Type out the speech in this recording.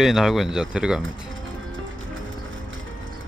하고 이제 들어갑니다.